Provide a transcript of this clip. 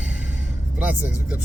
W pracy jak zwykle.